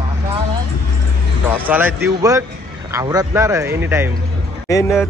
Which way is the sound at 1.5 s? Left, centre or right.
Centre.